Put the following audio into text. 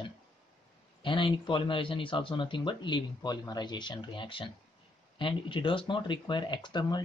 Anionic polymerization is also nothing but living polymerization reaction, and it does not require external